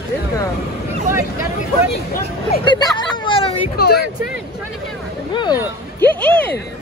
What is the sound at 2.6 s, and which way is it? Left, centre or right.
Hubbub, centre.